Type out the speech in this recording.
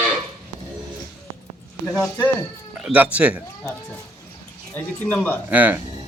দেখা যাচ্ছে? যাচ্ছে। আচ্ছা, এই যে 3 নাম্বার। হ্যাঁ।